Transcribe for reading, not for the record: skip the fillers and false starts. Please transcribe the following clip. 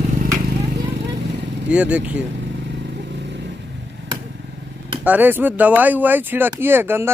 ये देखिए, अरे इसमें दवाई ववाई छिड़किए, गंदा।